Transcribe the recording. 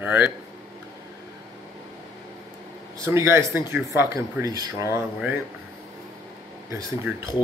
Alright? Some of you guys think you're fucking pretty strong, right? You guys think you're